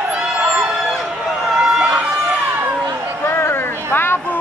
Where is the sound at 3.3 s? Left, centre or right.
Left.